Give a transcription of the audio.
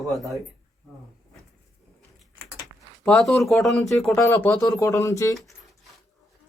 పాతూరు కోట నుంచి, కొటాల పాతూరు కోట నుంచి.